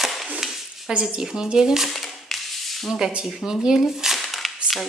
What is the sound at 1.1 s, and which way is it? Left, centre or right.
Speech, centre.